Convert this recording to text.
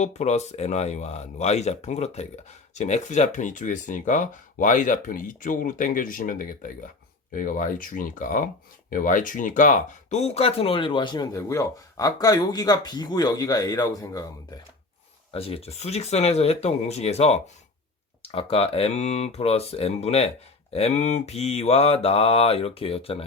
플러스 ny1 y좌표는 그렇다 이거야. 지금 x좌표는 이쪽에 있으니까 y좌표는 이쪽으로 당겨주시면 되겠다 이거야. 여기가 y축이니까 y축이니까 똑같은 원리로 하시면 되고요. 아까 여기가 b고 여기가 a라고 생각하면 돼. 아시겠죠? 수직선에서 했던 공식에서 아까 m 플러스 n분의 mb와 나 이렇게 였잖아요.